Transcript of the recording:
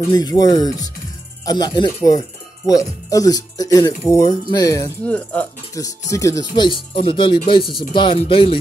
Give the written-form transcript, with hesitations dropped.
These words, I'm not in it for what others are in it for. Man, just seeking this face on a daily basis. I'm dying daily.